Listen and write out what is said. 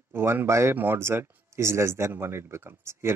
1 by mod z is less than 1 it becomes. Here.